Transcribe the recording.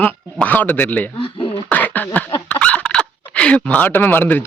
மாவட்டம் தெரியலையா? மாவட்டமே மறந்துருச்சு.